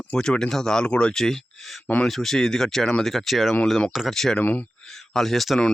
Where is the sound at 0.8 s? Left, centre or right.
Left.